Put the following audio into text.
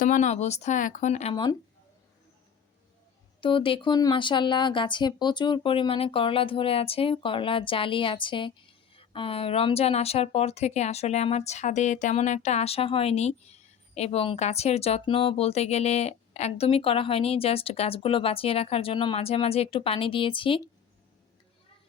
বর্তমান অবস্থা এখন এমন। তো দেখুন মাশাআল্লাহ গাছে প্রচুর পরিমাণে করলা ধরে আছে, করলার জালি আছে। রমজান আসার পর থেকে আসলে আমার ছাদে তেমন একটা আসা হয়নি এবং গাছের যত্ন বলতে গেলে একদমই করা হয়নি। জাস্ট গাছগুলো বাঁচিয়ে রাখার জন্য মাঝে মাঝে একটু পানি দিয়েছি।